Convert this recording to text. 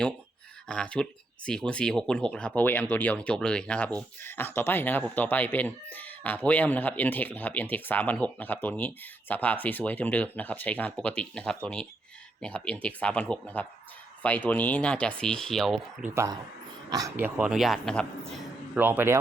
นิ้ว ชุด4คูณ4 6คูณ6นะครับ power amp ตัวเดียวนี่จบเลยนะครับผมอ่ะต่อไปนะครับผมต่อไปเป็นpower amp นะครับ Entec นะครับ Entec 3006นะครับตัวนี้สภาพสีสวยเดิมๆนะครับใช้งานปกตินะครับตัวนี้ นี่ครับ Entec 3006นะครับไฟตัวนี้น่าจะสีเขียวหรือเปล่าอ่ะเดี๋ยวขออนุญาตนะครับ ลองไปแล้ว